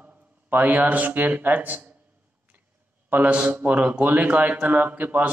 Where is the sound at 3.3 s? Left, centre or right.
Centre.